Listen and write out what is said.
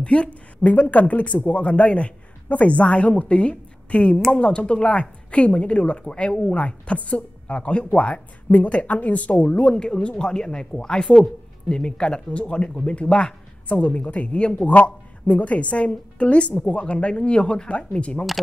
Thiết. Mình vẫn cần cái lịch sử cuộc gọi gần đây này nó phải dài hơn một tí. Thì mong rằng trong tương lai khi mà những cái điều luật của EU này thật sự là có hiệu quả ấy, mình có thể uninstall luôn cái ứng dụng gọi điện này của iPhone để mình cài đặt ứng dụng gọi điện của bên thứ ba, xong rồi mình có thể ghi âm cuộc gọi, mình có thể xem cái list mà cuộc gọi gần đây nó nhiều hơn. Đấy, mình chỉ mong chờ.